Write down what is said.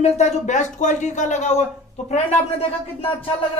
मिलता है जो बेस्ट क्वालिटी का लगा हुआ है। तो फ्रेंड आपने देखा कितना अच्छा लग रहा है।